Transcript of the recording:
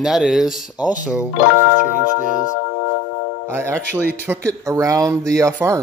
And that is also what else has changed is I actually took it around the farm.